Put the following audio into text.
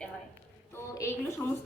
হয়। তো এইগুলো সমস্ত।